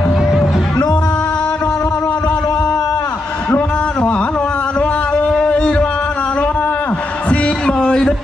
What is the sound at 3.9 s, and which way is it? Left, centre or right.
Carnatic music, left.